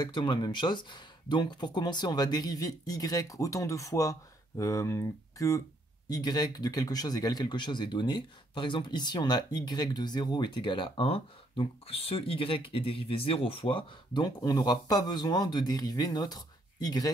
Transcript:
Exactement la même chose. Donc pour commencer, on va dériver y autant de fois que y de quelque chose égale quelque chose est donné. Par exemple, ici, on a y de 0 est égal à 1. Donc ce y est dérivé 0 fois. Donc on n'aura pas besoin de dériver notre y.